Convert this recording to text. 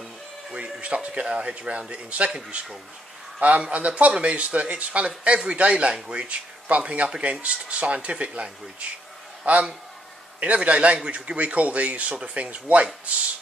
We start to get our heads around it in secondary schools. And the problem is that it's kind of everyday language bumping up against scientific language. In everyday language, we call these sort of things weights.